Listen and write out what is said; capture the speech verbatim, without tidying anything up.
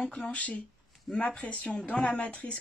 Enclencher ma pression dans la matrice.